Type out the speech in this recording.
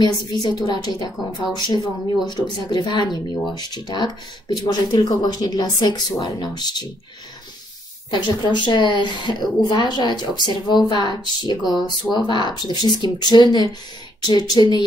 Widzę tu raczej taką fałszywą miłość lub zagrywanie miłości, tak? Być może tylko właśnie dla seksualności. Także proszę uważać, obserwować jego słowa, a przede wszystkim czyny, czy czyny.